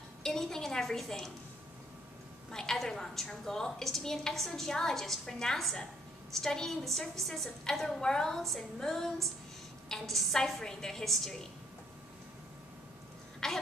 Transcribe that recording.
Anything and everything. My other long-term goal is to be an exogeologist for NASA, studying the surfaces of other worlds and moons and deciphering their history. I have